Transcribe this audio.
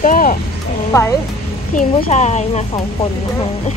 ก็ ไป ทีมผู้ชายมาสองคนนะคะ